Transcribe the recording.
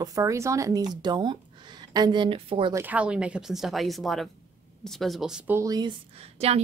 Furries on it, and these don't. And then for like Halloween makeups and stuff, I use a lot of disposable spoolies. Down